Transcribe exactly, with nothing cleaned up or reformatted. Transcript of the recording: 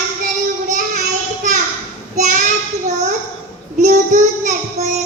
तरी उघडे आहेत का? त्यात रोज ब्लूटूथ लटकवलेला.